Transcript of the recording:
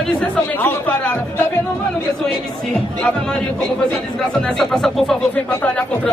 Dizer somente uma parada. Tá vendo, mano, que eu sou MC? Ave Maria, como foi essa desgraça nessa praça? Por favor, vem batalhar contra.